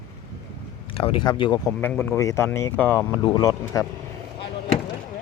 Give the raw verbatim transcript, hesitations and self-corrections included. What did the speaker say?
สวัสดีครับอยู่กับผมแบงค์บุญกวีตอนนี้ก็มาดูรถนะครับ